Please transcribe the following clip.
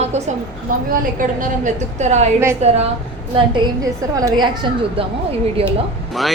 కోసం మమ్మీ వాళ్ళు ఎక్కడ ఉన్నారని వెతుకుతారా, ఏడుస్తారా, లేదంటే ఏం చేస్తారో వాళ్ళ రియాక్షన్ చూద్దాము ఈ వీడియోలో.